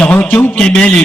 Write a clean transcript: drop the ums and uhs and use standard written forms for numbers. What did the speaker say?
Keu kebeli.